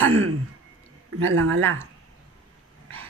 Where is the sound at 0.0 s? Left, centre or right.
Right.